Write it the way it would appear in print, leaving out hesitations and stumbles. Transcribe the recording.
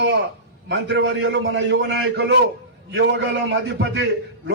మంత్రివర్యులు, మన యువ నాయకులు, యువగళం అధిపతి.